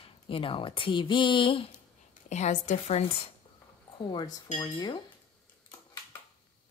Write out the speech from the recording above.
a TV. It has different cords for you.